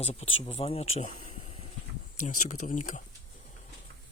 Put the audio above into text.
Zapotrzebowania, czy nie wiem, z czego to wynika.